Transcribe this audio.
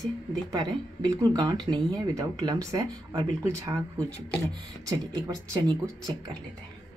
देख पा रहे हैं बिल्कुल गांठ नहीं है, विदाउट लम्प्स है और बिल्कुल झाग हो चुकी है। चलिए एक बार चने को चेक कर लेते हैं।